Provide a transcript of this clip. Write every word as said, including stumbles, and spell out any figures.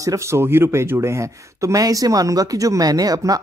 सिर्फ सौ ही रुपए जुड़े हैं। तो मैं इसे मानूंगा कि जो मैंने अपना।